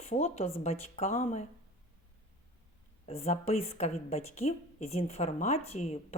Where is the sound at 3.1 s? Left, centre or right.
Left.